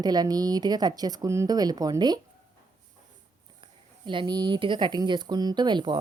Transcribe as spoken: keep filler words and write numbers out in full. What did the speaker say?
ఇలా నీట్గా కట్ చేసుకుంటూ వెళ్ళిపోండి. ఇలా నీట్గా కటింగ్ చేసుకుంటూ వెళ్ళిపోవాలి.